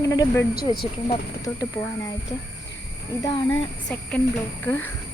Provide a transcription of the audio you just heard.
ഇങ്ങനെ ഒരു ബ്രിഡ്ജ് വെച്ചിട്ടുണ്ട് അപ്പുറത്തോട്ട് പോകാനായിട്ട്. ഇതാണ് സെക്കൻഡ് ബ്ലോക്ക്.